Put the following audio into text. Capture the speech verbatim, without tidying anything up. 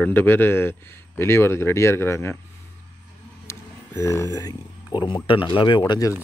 ரெண்டு பேர் வெளியே வர்றதுக்கு ரெடியாக இருக்கிறாங்க. ஒரு முட்டை நல்லாவே உடஞ்சிருந்துச்சு.